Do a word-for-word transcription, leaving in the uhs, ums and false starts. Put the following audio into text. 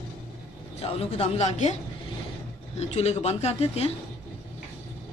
चावलों को दम लग गया, चूल्हे को बंद कर देते हैं।